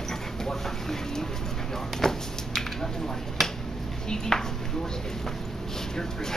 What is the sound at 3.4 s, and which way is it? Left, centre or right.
Finger snapping, centre.